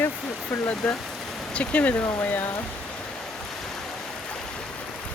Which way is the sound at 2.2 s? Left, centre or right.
Left.